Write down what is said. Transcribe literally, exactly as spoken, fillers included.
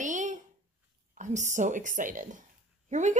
I'm so excited. Here we go.